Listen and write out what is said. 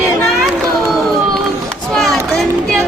नांदो स्वातंत्र्य.